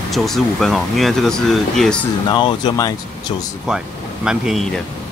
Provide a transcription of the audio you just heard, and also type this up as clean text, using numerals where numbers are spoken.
95分哦，因为这个是夜市，然后就卖90块，蛮便宜的。